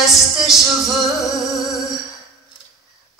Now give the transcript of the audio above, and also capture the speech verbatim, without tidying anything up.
Tes cheveux.